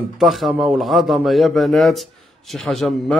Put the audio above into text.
الضخامة والعظمة يا بنات، شي حاجة ما.